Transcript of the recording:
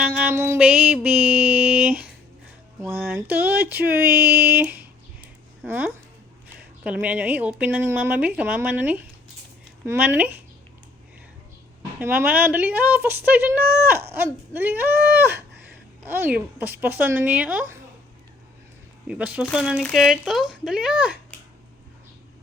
Ang among baby. One, two, three. Huh? Kalamian nyo eh. Open na ning mama be. Kamama na ni. Mama na ni. Ay, mama, ah, dali ah. Faster dyan na. Ah, dali ah. Ah, paspasan na niya oh. Ipaspasan na ni Kurt oh. Dali ah.